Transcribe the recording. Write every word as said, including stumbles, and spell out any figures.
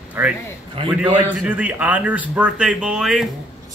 All right. Would you like to do the honors, birthday boy?